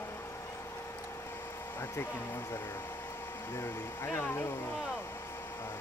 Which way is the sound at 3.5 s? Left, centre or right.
Left.